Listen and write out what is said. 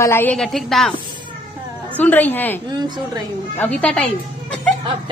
कल आइएगा, ठीक ना? सुन रही हैं? सुन रही हूँ। अब कितना टाइम? अब।